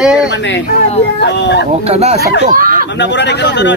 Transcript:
Chairman eh. Oh, kana sakto. Ma'am Nabura ni karon sunod.